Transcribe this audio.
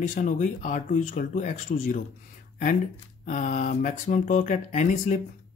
Condition हो गई R2 equal to X20 and maximum torque at any slip.